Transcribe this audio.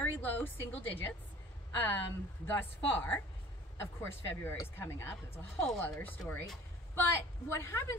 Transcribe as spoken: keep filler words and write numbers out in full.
Very low single digits um, thus far. Of course, February is coming up. It's a whole other story. But what happens